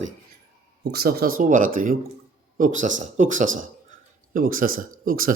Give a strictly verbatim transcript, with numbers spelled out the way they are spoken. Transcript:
उक ससा उभा राहतोय. उक उक ससा, उक ससा, हे बघ ससा, उक ससा.